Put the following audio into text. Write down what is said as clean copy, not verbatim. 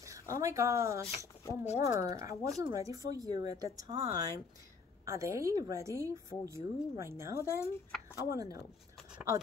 Oh my gosh, one more. I wasn't ready for you at that time. Are they ready for you right now then? I want to know. Oh,